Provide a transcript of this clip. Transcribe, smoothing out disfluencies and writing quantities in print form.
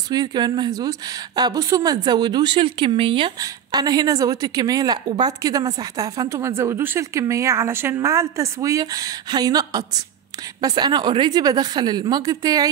التصوير كمان مهزوز. بصوا ما تزودوش الكمية، أنا هنا زودت الكمية لا وبعد كده مسحتها، فانتوا ما تزودوش الكمية علشان مع التسوية هينقط. بس أنا already بدخل ال mug بتاعي.